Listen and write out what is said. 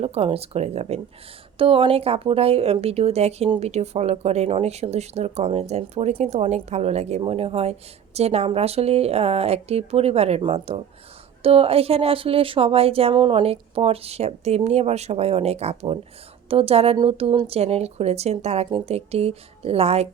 Comments করে যাবেন। তো অনেক আপুরাই ভিডিও দেখেন, ভিডিও ফলো করেন, অনেক সুন্দর সুন্দর কমেন্টস দেন, পরে কিন্তু অনেক ভালো লাগে, মনে হয় যে না আমরা আসলে একটি পরিবারের মতো। তো এখানে আসলে সবাই যেমন অনেক পর, তেমনি আবার সবাই অনেক আপন। তো যারা নতুন চ্যানেল খুলেছেন তারা কিন্তু একটি লাইক।